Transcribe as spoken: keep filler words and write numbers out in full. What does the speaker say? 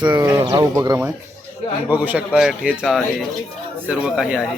हा उपक्रम आहे. तुम्ही बघू शकता, ठेचा आहे, सर्व काही आहे.